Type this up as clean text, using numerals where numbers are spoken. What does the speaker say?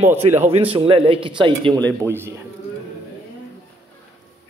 Mo chu le houin sung le kichai teng le boi ji.